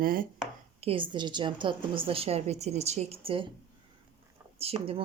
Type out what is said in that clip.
Gezdireceğim. Tatlımız da şerbetini çekti. Şimdi.